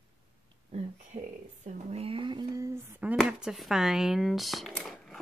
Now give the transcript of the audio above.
Okay, so where is, I'm gonna have to find.